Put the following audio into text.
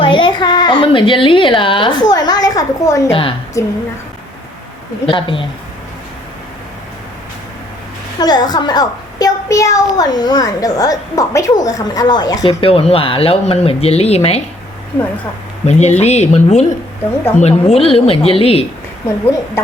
วยเลยค่ะ อ๋อมันเหมือนเยลลี่เหรอ สวยมากเลยค่ะทุกคนเดี๋ยว อ่า กินนะคะ รสชาติเป็นไง เหลือค่ะมันออกเปรี้ยวๆหวานๆแต่ว่าบอกไม่ถูกอะค่ะมันอร่อยอะค่ะ เปรี้ยวๆหวานๆแล้วมันเหมือนเยลลี่ไหม เหมือนค่ะ เหมือนเยลลี่เหมือนวุ้น ดองดอง เหมือนวุ้นหรือเหมือนเยลลี่ เหมือนวุ้น。